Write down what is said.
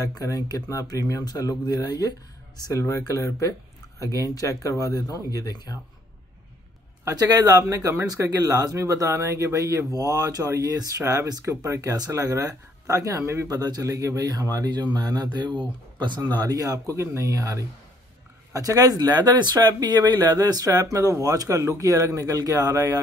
Check करें कितना premium सा लुक दे रहा है ये सिल्वर कलर पे। अगेन चेक करवा देता हूँ, ये देखें आप। अच्छा गाइज, आपने कमेंट्स करके लाजमी बताना है कि भाई ये वॉच और ये स्ट्रैप इसके ऊपर कैसा लग रहा है, ताकि हमें भी पता चले कि भाई हमारी जो मेहनत है वो पसंद आ रही है आपको कि नहीं आ रही। अच्छा guys, leather strap भी है भाई। लेदर स्ट्रैप में तो वॉच का लुक ही अलग निकल के आ रहा है यार।